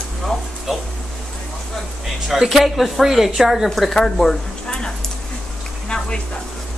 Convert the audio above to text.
No? Nope. Ain't The cake was free. They charged them for the cardboard. I'm trying to not waste that.